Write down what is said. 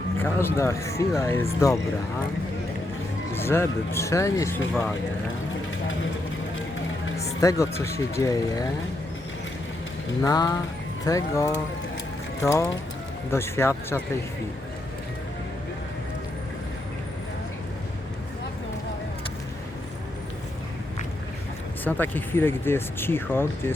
Każda chwila jest dobra, żeby przenieść uwagę z tego, co się dzieje, na tego, kto doświadcza tej chwili. I są takie chwile, gdy jest cicho, gdzie jest